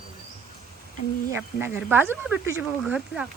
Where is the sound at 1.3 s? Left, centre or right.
Centre.